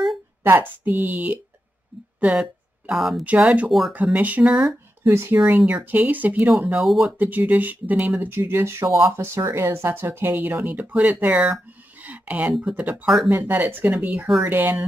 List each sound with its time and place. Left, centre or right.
0.4 s speech: right
2.3 s speech: centre
3.3 s speech: centre
5.0 s speech: right
5.7 s speech: centre
6.7 s speech: centre
7.2 s speech: right
12.0 s a sound: right
12.5 s speech: centre
13.0 s speech: centre
13.3 s speech: right
14.0 s speech: centre